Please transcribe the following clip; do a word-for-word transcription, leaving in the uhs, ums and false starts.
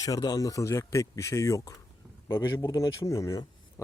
Dışarıda anlatılacak pek bir şey yok. Bagajı buradan açılmıyor mu ya?